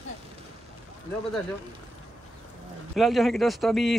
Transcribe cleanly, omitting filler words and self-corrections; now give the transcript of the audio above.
फिलहाल जो है कि दोस्तों अभी।